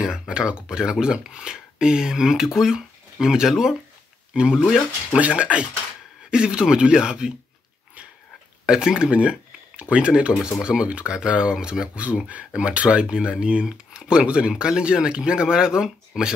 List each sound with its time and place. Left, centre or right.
0.0 s speech: centre
8.6 s speech: centre